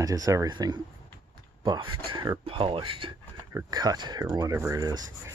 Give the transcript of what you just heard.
That is everything buffed or polished or cut or whatever it is.